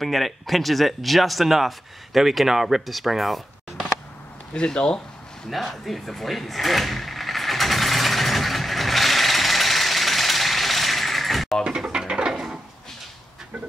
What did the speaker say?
That it pinches it just enough that we can rip the spring out. Is it dull? No, dude, the blade is good.